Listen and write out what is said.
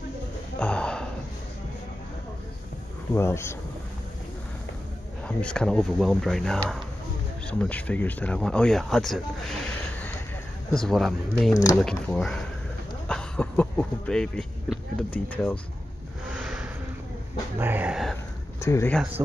Who else? I'm just kind of overwhelmed right now. So much figures that I want. Oh yeah, Hudson. This is what I'm mainly looking for. Oh baby, look at the details. Man, dude, they got so